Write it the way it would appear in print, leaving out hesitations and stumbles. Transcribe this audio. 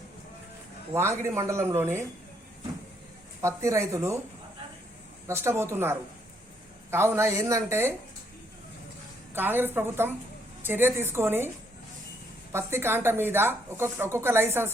వాంకిడి మండలంలోని పత్తి రైతులు నష్టపోతున్నారు. కావున ఏంటంటే కాంగ్రెస్ ప్రభుత్వం చర్య తీసుకొని పత్తి కాంట మీద ఒక్కొక్క లైసెన్స్.